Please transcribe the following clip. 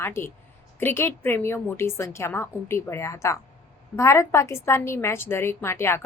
માટે ક્રિકેટ પ્રેમીઓ મોટી સંખ્યામાં ઉમટી પડ્યા હતા. ભારત પાકિસ્તાનની મેચ દરેક માટે.